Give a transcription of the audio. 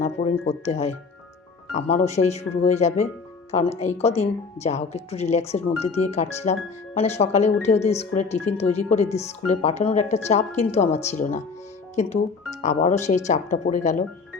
টানাপোড়েন করতে হয়। আমারও সেই শুরু হয়ে যাবে, কারণ এই কদিন যা হোক একটু রিল্যাক্সের মধ্যে দিয়ে কাটছিলাম। মানে সকালে উঠে ওদের স্কুলে টিফিন তৈরি করে স্কুলে পাঠানোর একটা চাপ কিন্তু আমার ছিল না, কিন্তু আবারও সেই চাপটা পড়ে গেল।